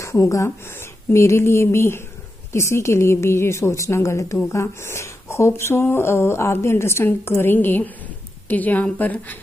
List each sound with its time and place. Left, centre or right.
0.0 s a woman's voice: left